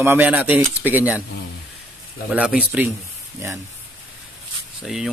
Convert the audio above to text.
Mamaya natin i-speakin yan. Wala pang spring. Yan. So yun yung